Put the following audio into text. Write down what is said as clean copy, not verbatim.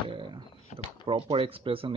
The proper expression.